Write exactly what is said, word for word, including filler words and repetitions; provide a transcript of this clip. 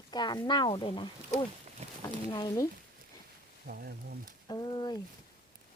การเน่าด้วยนะ อุ้ยเอายังไงนี่ เอ้ย